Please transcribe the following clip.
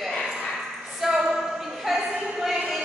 So because he went